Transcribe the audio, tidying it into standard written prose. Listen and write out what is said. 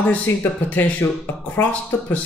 Harnessing the potential across the